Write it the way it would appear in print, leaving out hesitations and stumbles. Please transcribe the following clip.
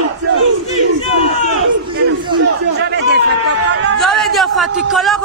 Giovedì ho fatto il colloquio.